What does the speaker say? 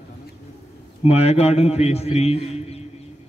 Maya Garden Phase 3.